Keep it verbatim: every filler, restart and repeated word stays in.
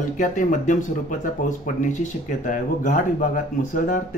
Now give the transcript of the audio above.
हलक्या ते मध्यम स्वरूपाचा पाऊस पडण्याची शक्यता आहे व घाट विभागात मुसळधार ते.